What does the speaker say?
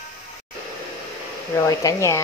Rồi cả nhà.